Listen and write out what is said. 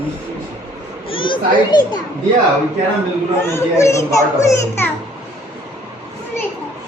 Side দিয়া ওই caramel গুলো দিয়া একদম 12টা।